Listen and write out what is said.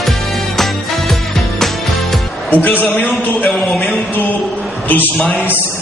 O casamento é um momento dos mais